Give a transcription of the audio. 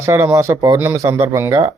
ఆషాఢమాస పౌర్ణమి సందర్భంగా.